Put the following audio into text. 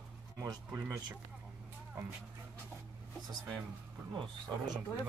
Может, пулеметчик, он со своим, ну, с оружием.